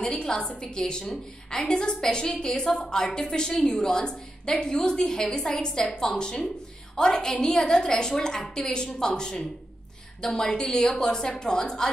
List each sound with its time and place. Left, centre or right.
0.0 s a woman's voice: centre